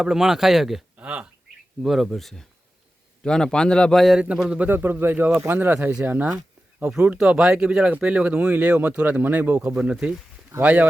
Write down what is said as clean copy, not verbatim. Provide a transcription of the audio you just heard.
આપણે માણસ ખાઈ શકે. હા. બરોબર છે. જો આના પાંદડા ભાઈ આ રીતના પરત બતાવો પરબતભાઈ, જો આવા પાંદડા થાય છે આના. હવે ફ્રૂટ તો ભાઈ કે બિચારા પહેલી વખત હું લેવો મથુરા, મને બહુ ખબર નથી. વાયા.